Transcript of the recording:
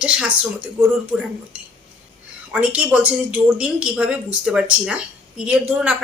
এটা শাস্ত্র মতে, গরুড় পুরাণ মতে। অনেকেই বলছে যে জোর দিন কিভাবে বুঝতে পারছি না, পিরিয়ড ধরুন।